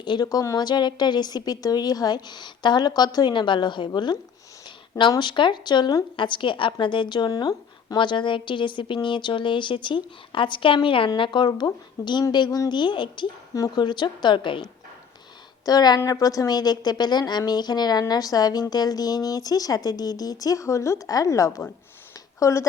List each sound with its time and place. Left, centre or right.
0.0 s a woman's voice: left
5.2 s speech: left
6.1 s a woman's voice: left
11.2 s a woman's voice: left
13.7 s speech: left
15.6 s a woman's voice: left